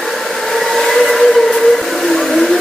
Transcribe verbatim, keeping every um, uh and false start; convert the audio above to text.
(no speech)